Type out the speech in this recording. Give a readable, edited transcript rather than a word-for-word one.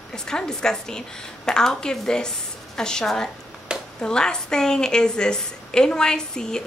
It's kind of disgusting, but I'll give this a shot. The last thing is this NYC